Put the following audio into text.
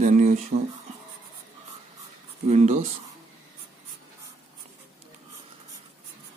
Then you show Windows.